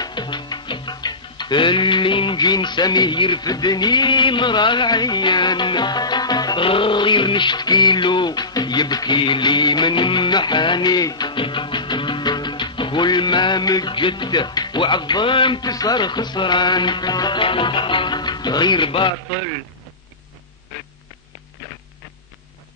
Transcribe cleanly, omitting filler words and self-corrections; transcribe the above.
اللي نجي نسميه يرفدني مراعيان، غير نشتكي له يبكي لي من محاني. كل ما مجدت وعظمت صار خسران، غير باطل.